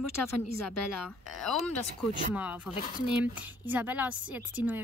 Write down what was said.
Mutter von Isabella. Um das kurz schon mal vorwegzunehmen. Isabella ist jetzt die neue